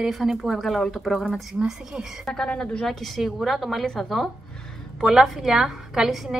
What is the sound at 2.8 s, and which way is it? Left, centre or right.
A woman's voice, centre.